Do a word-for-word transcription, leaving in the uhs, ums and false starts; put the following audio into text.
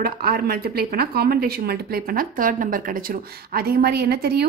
R multiply பண்ணால், common ratio multiply பண்ணால் third number கிடச்சிரும். அதே மாதிரி என்ன தெரியும்?